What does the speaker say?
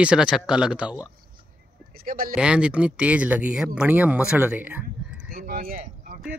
तीसरा छक्का लगता हुआ। गेंद इतनी तेज लगी है, बढ़िया मसल रहे हैं।